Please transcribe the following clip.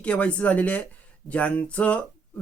KYC झालेली आहे, ज्यांचं.